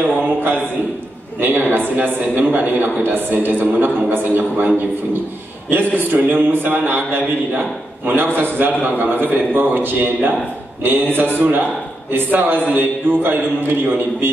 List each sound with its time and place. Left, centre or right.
0.2 s a man's voice: right